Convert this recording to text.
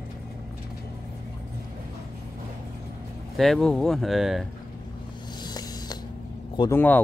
대부분, 예, 고등어.